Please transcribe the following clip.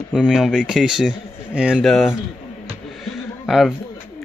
With me on vacation, and I've